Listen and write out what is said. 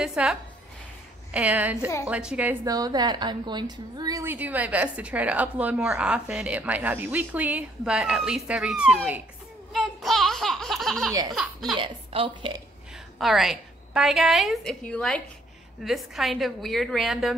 This up and let you guys know that I'm going to really do my best to try to upload more often. It might not be weekly, but at least every 2 weeks. Yes, yes, okay. All right, bye guys. If you like this kind of weird random